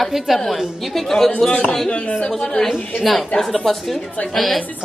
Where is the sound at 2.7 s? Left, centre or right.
Centre.